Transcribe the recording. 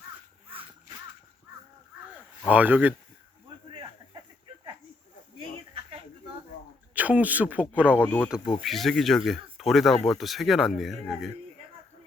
아, 저기 청수폭포라고 누가 또 뭐 비석이 저기 돌에다가 뭐 또 새겨놨네요, 여기.